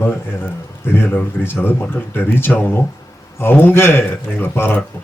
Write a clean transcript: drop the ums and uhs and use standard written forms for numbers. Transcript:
பெரிய லெவலுக்கு ரீச் ஆகுது. மக்கள்கிட்ட ரீச் ஆகணும், அவங்க எங்களை பாராட்டணும்.